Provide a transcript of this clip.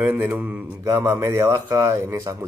Venden un gama media baja en esas.